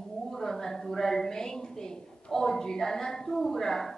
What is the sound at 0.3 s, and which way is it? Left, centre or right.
A woman's voice, centre.